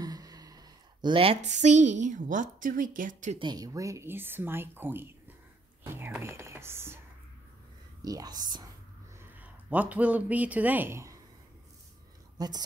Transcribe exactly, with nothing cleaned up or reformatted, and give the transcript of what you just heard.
Let's see, what do we get today? Where is my coin? Here it is. Yes. What will it be today? Let's